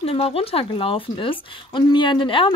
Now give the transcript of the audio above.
Immer runtergelaufen ist und mir in den Ärmel